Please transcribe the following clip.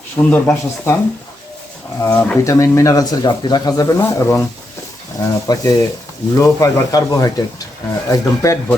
সুন্দর বাসস্থান, ভিটামিন মিনারেলসের ঘাটতি রাখা যাবে না এবং তাকে লো ফাইবার কার্বোহাইড্রেট একদম পেট ভরে।